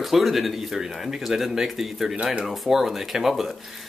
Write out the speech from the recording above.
Included in an E39 because they didn't make the E39 in 04 when they came up with it.